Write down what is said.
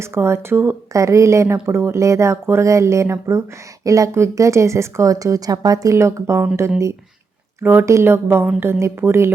చేసుకోవచ్చు. కర్రీ లేనప్పుడు లేదా కూరగాయలు లేనప్పుడు ఇలా క్విక్గా చేసేసుకోవచ్చు. చపాతీల్లోకి బాగుంటుంది, రోటీల్లోకి బాగుంటుంది, పూరీలో.